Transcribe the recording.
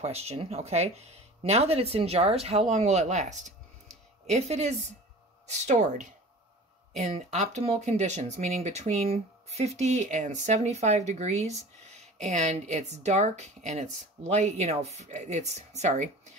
Question, okay? Now that it's in jars, how long will it last? If it is stored in optimal conditions, meaning between 50 and 75 degrees, and it's dark and it's light, you know, it's, sorry,